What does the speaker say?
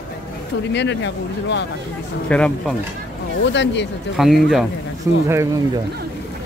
우리 며느리하고 우리 들어와가지고 계란빵. 5단지에서 강정, 순살강정.